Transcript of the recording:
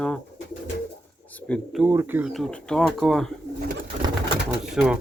З-під турків тут такла. Ось.